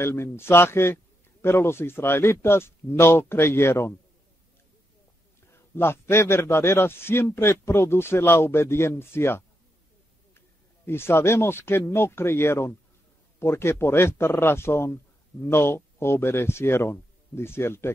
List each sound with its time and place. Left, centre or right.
0.0 s a man's voice: left
5.5 s a man's voice: left
10.9 s a man's voice: left